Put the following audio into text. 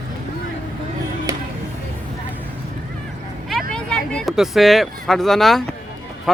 করতেছে ফারজানা।